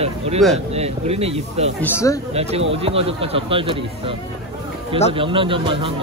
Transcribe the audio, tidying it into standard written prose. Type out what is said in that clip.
우리는 왜? 네, 우리는 있어. 있어? 나 지금 오징어 젓갈 젓갈들이 있어. 그래서 명란젓만 산 거야.